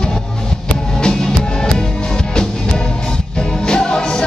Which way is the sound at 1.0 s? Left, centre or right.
Centre.